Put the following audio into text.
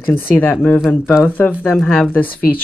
You can see that move, and both of them have this feature.